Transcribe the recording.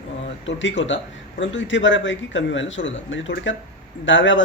तो ठीक होता, परंतु इथे बऱ्यापैकी कमी व्हायला सुरू झाला. म्हणजे थोडक्यात डाव्या.